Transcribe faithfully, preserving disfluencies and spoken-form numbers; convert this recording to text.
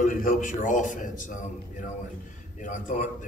Really helps your offense, um, you know, and, you know, I thought.